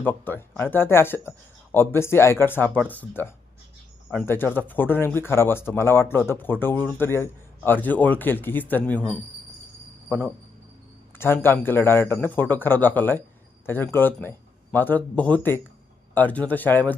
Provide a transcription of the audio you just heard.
बघतोय आणि त्याला ते असे obviously I card सापडतं सुद्धा आणि त्याच्यावरचा फोटो नेमकी खराब असतो. मला वाटलं होतं फोटोवरून तरी अर्जुन ओळखेल की हीच तन्वी म्हणून, पण छान काम केलं डायरेक्टरने. फोटो खराब दाखवला आहे, त्याच्यावर कळत नाही. मात्र बहुतेक अर्जुन आता शाळेमध्ये.